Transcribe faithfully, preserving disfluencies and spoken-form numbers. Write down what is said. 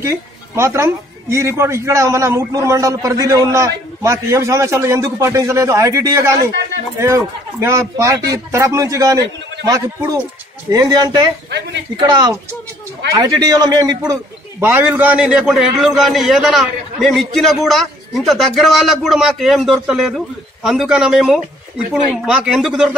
మాత్రం ఈ రిపోర్ట్ ఇక్కడ మన ముట్నూరు మండల పరిధిలో ఉన్న మాకు ఏం సమస్యలు ఎందుకు పట్టించలేదు? ఐటీడీఏ కానీ మా పార్టీ తరపు నుంచి కానీ మాకు ఇప్పుడు ఏంది అంటే ఇక్కడ ఐటీడీఏలో మేము ఇప్పుడు బావిలు కానీ లేకుంటే ఎడ్లు కానీ ఏదైనా మేము ఇచ్చినా కూడా ఇంత దగ్గర వాళ్ళకు కూడా మాకు ఏం దొరకలేదు. అందుకన మేము ఇప్పుడు మాకు ఎందుకు దొరక.